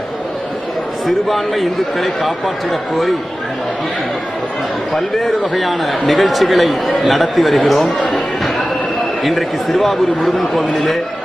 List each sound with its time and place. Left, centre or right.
1.0 s a man's voice: centre
4.9 s a man's voice: centre
8.0 s a sound: centre
9.2 s a man's voice: centre